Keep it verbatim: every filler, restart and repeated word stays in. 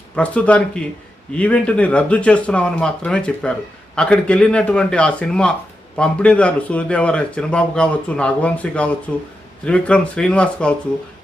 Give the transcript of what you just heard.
ప్రస్తుతానికి ఈవెంట్ని రద్దు చేస్తున్నామని మాత్రమే చెప్పారు. అక్కడికి వెళ్ళినటువంటి ఆ సినిమా పంపిణీదారులు సూర్యదేవర చిన్నబాబు కావచ్చు, నాగవంశీ కావచ్చు, త్రివిక్రమ్ శ్రీనివాస్ కావచ్చు.